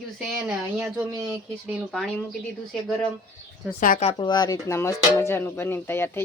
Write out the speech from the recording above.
ગયું છે ને અહીંયા જો મેં ખીચડીનું પાણી મૂકી દીધું છે ગરમ. જો શાક આપણું આ રીતના મસ્ત મજાનું બનીને તૈયાર થઈ.